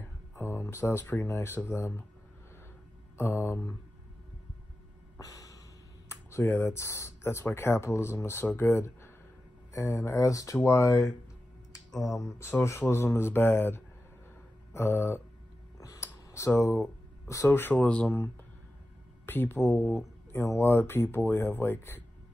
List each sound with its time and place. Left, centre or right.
0.4 s speech: left
3.2 s speech: left
5.2 s snort: left
6.0 s speech: left
12.2 s speech: left
15.8 s a sound: left
17.5 s speech: left
19.2 s speech: left